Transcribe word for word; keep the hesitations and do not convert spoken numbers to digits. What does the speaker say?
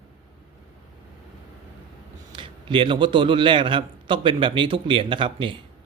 เหรียญหลวงพ่อโตรุ่นแรกนะครับ ต้องเป็นแบบนี้ทุกเหรียญนะครับนี่